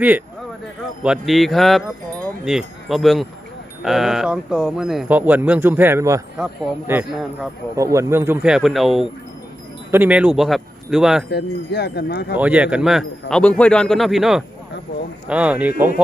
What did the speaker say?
พี่ สวัสดีครับ หวัดดีครับ ครับผม นี่มาเบิง สองตัวมื่อนี่ พ่ออ้วนเมืองชุมแพเป็นบ่ ครับผมครับแม่นครับผม พ่ออ้วนเมืองชุมแพเพิ่นเอาตัวนี้แม่ลูกบ่ครับ หรือว่า เป็นแยกกันมาครับ อ๋อแยกกันมา เอาเบิงควายดอนก่อนเนาะพี่เนาะ ครับผม นี่ของพ่อ